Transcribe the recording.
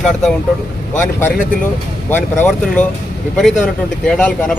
మాట్లాడుతూ ఉంటాడు. వాని పరిణతిలో, వాని ప్రవర్తనలో విపరీతమైనటువంటి తేడాలు.